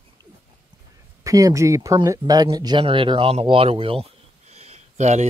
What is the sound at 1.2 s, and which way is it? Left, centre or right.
Speech, centre.